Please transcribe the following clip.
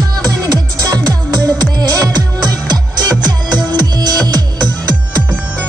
52 गज का दामन पैर मटक चलूंगी।